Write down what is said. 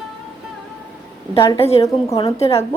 ডালটা যেরকম ঘনত্বে রাখবো।